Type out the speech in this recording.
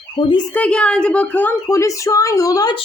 Polis de geldi bakın. Polis şu an yolu